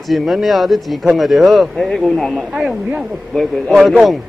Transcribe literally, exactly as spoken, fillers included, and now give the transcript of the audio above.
钱免领，你钱囥的就好。彼银行嘛。哎，有领。我来讲。